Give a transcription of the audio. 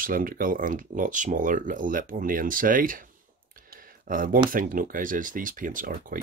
Cylindrical and a lot smaller little lip on the inside. And one thing to note, guys, is these paints are quite